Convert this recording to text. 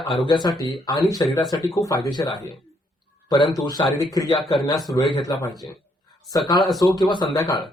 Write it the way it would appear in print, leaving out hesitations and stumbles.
आरोग्यासाठी आणि शरीरासाठी खूप फायदेशीर आहे. परंतु शारीरिक क्रिया करण्यास वेळ घेतला पाहिजे. सकाळ असो किंवा संध्याकाळ.